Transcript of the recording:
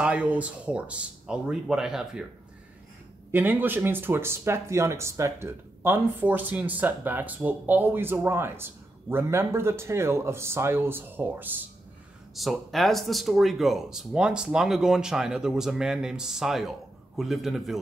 Saio's horse. I'll read what I have here. In English, it means to expect the unexpected. Unforeseen setbacks will always arise. Remember the tale of Saio's horse. So as the story goes, once long ago in China, there was a man named Saio who lived in a village.